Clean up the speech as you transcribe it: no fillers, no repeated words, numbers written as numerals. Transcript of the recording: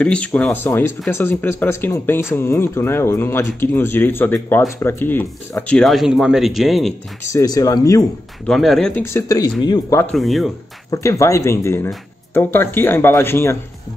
Triste com relação a isso, porque essas empresas parece que não pensam muito, né? Ou não adquirem os direitos adequados para que a tiragem de uma Mary Jane tem que ser, sei lá, 1000, do Homem-Aranha tem que ser 3.000, 4.000, porque vai vender, né? Então tá aqui a embalaginha.